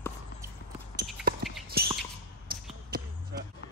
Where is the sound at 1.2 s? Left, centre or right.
Right.